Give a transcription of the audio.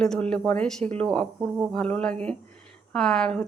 ধরলে পরে সেগুলো অপূর্ব ভালো লাগে। আর।